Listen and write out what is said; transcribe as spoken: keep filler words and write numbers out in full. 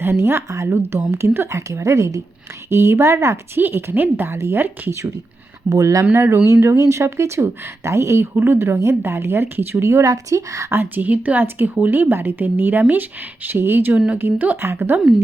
ধনিয়া আলুর দম কিন্তু একেবারে রেডি। এবার রাখছি এখানে ডালিয়ার খিচুড়ি। বললাম না রঙিন রঙিন সব কিছু, তাই এই হলুদ রঙের ডালিয়ার খিচুড়িও রাখছি। আর যেহেতু আজকে হোলি, বাড়িতে নিরামিষ, সেই জন্য কিন্তু একদম।